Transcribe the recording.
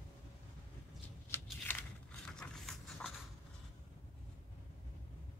(no speech)